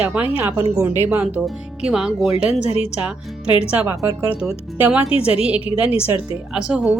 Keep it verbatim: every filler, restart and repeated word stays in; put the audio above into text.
जेव्हाही आपण गोंडे बांधतो किंवा गोल्डन जरीचा थ्रेडचा वापर करतो, तेव्हा ती जरी एक एकदा निसटते. असं होऊ.